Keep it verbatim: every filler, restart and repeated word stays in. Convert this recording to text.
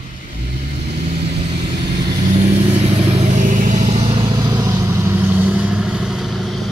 (no speech)